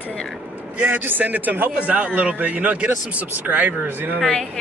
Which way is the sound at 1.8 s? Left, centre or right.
Right.